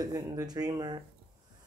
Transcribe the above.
The Dreamer.